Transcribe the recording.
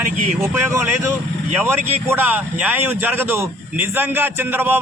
ఉపయోగం లేదు, ఎవరికి కూడా న్యాయం జరగదు. నిజంగా చంద్రబాబు.